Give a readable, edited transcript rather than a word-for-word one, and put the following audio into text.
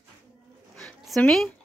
Sumi.